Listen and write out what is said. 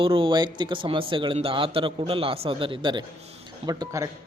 ಅವರು ವೈಯಕ್ತಿಕ ಸಮಸ್ಯೆಗಳಿಂದ ಆ ಥರ ಕೂಡ ಲಾಸ್ ಆದವ್ರು ಇದ್ದಾರೆ. But correct.